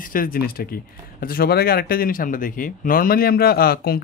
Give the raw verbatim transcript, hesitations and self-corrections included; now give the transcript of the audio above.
Stress জিনিসটা কি? আচ্ছা, সবার আগে আরেকটা জিনিস আমরা দেখি। নর্মালি আমরা।